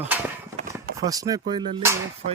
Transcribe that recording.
ಫಸ್ಟ್ನೇ ಕೊಯ್ಲಲ್ಲಿ 5.